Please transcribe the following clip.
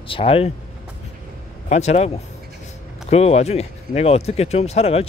잘 관찰하고 그 와중에 내가 어떻게 좀 살아갈지.